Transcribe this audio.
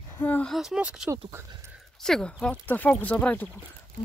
Аз мога скача от тук. Сега, what the fuck, го забрави тук.